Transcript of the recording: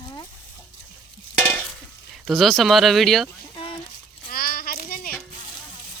તો જોશો મારો વિડીયો? હા, સારું છે ને.